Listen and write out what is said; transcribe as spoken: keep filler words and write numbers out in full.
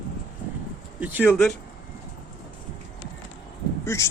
İki yıldır üç.